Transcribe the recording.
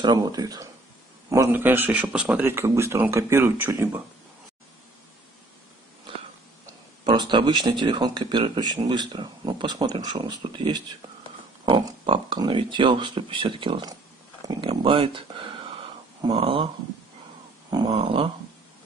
Работает. Можно, конечно, еще посмотреть, как быстро он копирует что-либо. Просто обычный телефон копирует очень быстро. Ну, посмотрим, что у нас тут есть. О, папка Navitel, 150 мегабайт. Мало. Мало.